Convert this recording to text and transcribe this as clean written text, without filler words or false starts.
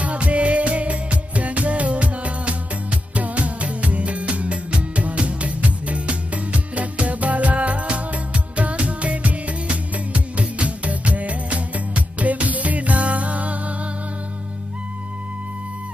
හදේ සැඟවුණා ආදරෙන් මලක්සේ රැක බලා ගන්නෙමි ඔබ පෑ පෙම් සිනා.